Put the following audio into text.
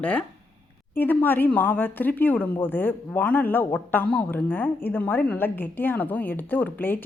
இது மாதிரி மாவை திருப்பி விடும்போது வாணலில் ஒட்டாமல் வருங்க. இது மாதிரி நல்லா கெட்டியானதும் எடுத்து ஒரு பிளேட்டில்.